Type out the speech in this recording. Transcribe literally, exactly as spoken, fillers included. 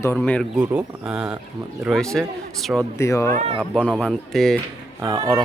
ধর্মের গুরু রয়েছে শ্রদ্ধেয় বনভান্তে। অর।